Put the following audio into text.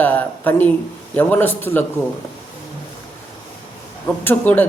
పని యవ్వనస్తులకు ముట్టకూడదు.